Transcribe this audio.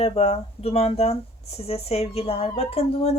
Merhaba, Duman'dan size sevgiler. Bakın Duman'ın.